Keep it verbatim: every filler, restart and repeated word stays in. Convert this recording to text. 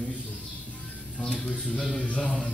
Nisu. Oni koji su gledali, žao nam.